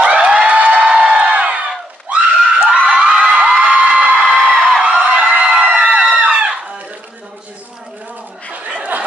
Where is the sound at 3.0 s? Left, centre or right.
Right.